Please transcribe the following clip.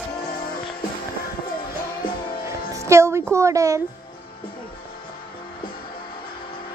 Still recording.